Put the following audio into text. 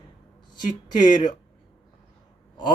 চিত্তের।